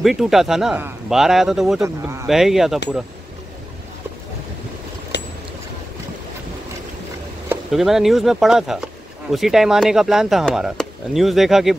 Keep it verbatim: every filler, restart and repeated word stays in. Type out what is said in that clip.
भी टूटा था ना, बाहर आया था तो वो तो बह ही गया था पूरा। क्योंकि मैंने न्यूज़ में पढ़ा था, उसी टाइम आने का प्लान था हमारा, न्यूज़ देखा कि।